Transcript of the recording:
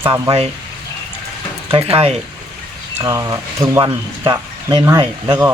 ตามไว้ ใกล้ๆถึงวันจะเน้นให้แล้วก็